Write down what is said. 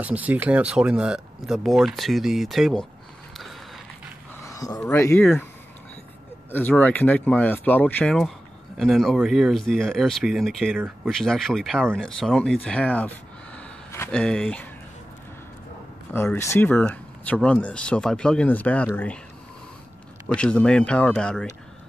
Some C-clamps holding the board to the table. Right here is where I connect my throttle channel, and then over here is the airspeed indicator, which is actually powering it. So I don't need to have a receiver to run this. So if I plug in this battery, which is the main power battery,